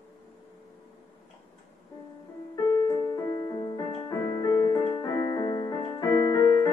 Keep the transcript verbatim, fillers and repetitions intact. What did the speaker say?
(no speech)